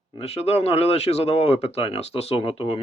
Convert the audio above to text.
Нещодавно глядачі задавали питання стосовно того.